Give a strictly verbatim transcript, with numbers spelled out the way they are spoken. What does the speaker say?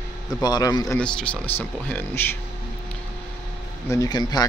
The bottom, and this is just on a simple hinge. And then you can pack